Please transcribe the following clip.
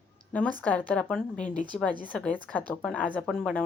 नमस्कार, तर आपण भेंडीची भाजी सगळेच खातो, पण आज आपण बनवणार.